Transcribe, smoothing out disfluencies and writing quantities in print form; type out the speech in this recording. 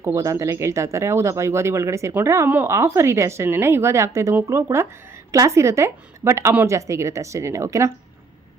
ಸೇರ್ಕೋಬೋದಾ ಅಂತೆಲ್ಲ ಕೇಳ್ತಾ ಇರ್ತಾರೆ. ಹೌದಪ್ಪ, ಯುಗಾದಿ ಒಳಗಡೆ ಸೇರ್ಕೊಂಡ್ರೆ ಆಫರ್ ಇದೆ ಅಷ್ಟೇನೆ. ಯುಗಾದಿ ಆಗ್ತಾ ಇದ್ದಂಗೂ ಕೂಡ ಕ್ಲಾಸ್ ಇರುತ್ತೆ, ಬಟ್ ಅಮೌಂಟ್ ಜಾಸ್ತಿ ಆಗಿರುತ್ತೆ ಅಷ್ಟೇನೆ, ಓಕೆನಾ?